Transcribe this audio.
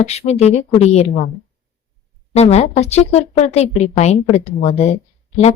லக்ஷ்மி தேவி குடியேறுவாங்க. நம்ம பச்சை கற்பூரத்தை இப்படி பயன்படுத்தும் போது.